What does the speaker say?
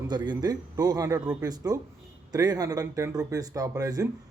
జరిగింది. ₹200 to ₹310 top price in.